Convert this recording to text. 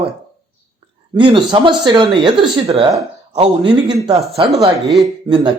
ನೀನು ಸಮಸ್ಯೆಗಳನ್ನು ಎದುರಿಸಿದ್ರೆ ಅವು ನಿನಗಿಂತ ಸಣ್ಣದಾಗಿ ನಿನ್ನ.